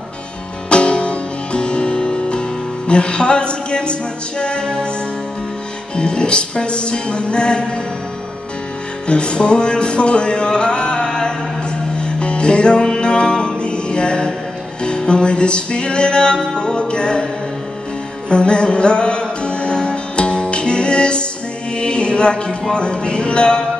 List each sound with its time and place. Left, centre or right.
0.7 s music: left
5.9 s music: left
9.0 s music: left
18.3 s music: left
21.7 s speech: left